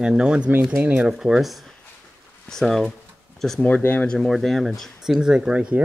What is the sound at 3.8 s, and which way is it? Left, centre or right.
Speech, left.